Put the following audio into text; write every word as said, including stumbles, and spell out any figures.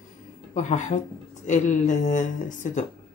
وهحط الصدق.